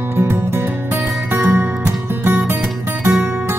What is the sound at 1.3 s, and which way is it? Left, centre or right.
Music, right.